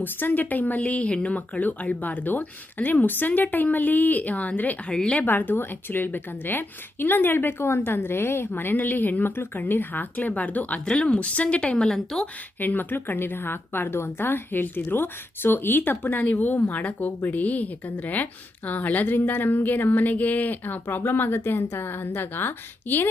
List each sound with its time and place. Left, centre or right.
0.0 s speech: left
4.9 s speech: centre
5.2 s a woman's voice: left; by 12.2 s centre
12.5 s a woman's voice: left